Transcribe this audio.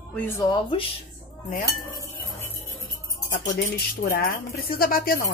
Os ovos, né? Pra poder misturar. Não precisa bater não,